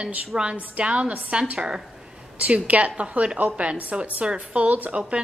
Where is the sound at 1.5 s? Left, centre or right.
Centre.